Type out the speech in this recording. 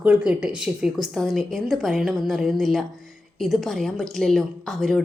കേട്ട് ഷെഫീഖ് ഉസ്താദിന് എന്ത് പറയണമെന്നറിയുന്നില്ല. ഇത് പറയാൻ പറ്റില്ലല്ലോ അവരോട്.